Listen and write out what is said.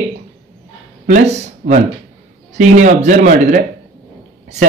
8 plus 1. So ಈಗ ನೀವು observe ಮಾಡಿದರೆ.